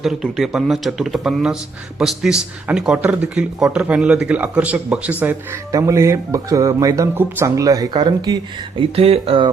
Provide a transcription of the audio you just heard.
तृतीय 50, चतुर्थ 50, 35 आणि क्वार्टर फायनलला देखील आकर्षक बक्षीस आहेत. त्यामुळे हे मैदान खूप चांगलं आहे, कारण की इथे.